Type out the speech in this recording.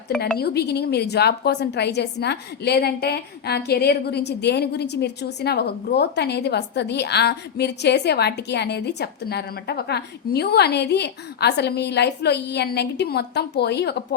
చెప్తున్నారు. New beginning, మీరు job కోసం ట్రై చేసినా లేదంటే కెరీర్ గురించి దేని గురించి మీరు చూసినా ఒక గ్రోత్ అనేది వస్తుంది మీరు చేసే వాటికి అనేది చెప్తున్నారు అనమాట. ఒక న్యూ అనేది అసలు మీ లైఫ్లో ఈ నెగిటివ్ మొత్తం పోయి ఒక